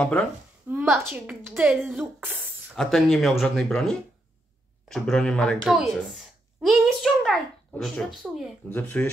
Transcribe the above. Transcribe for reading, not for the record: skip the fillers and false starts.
Broń? Maciek Deluxe. A ten nie miał żadnej broni? Czy broń ma rękawice? To jest. Nie, nie ściągaj! Bo się zepsuje. Zepsuje.